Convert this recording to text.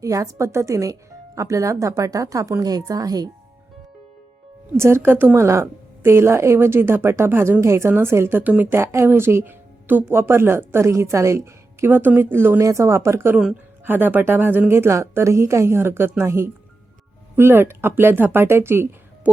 याच पद्धतीने आपल्याला धपाटा थापून घ्यायचा आहे. जर का तुम्हाला तेलाऐवजी धपाटा भाजून घ्यायचा नसेल तर तुम्ही त्याऐवजी तूप वापरलं तरीही चालेल किंवा तुम्ही लोण्याचा वापर करून हा धपाटा भाजून घेतला तरीही काही हरकत नाही. उलट आपल्या धपाट्याची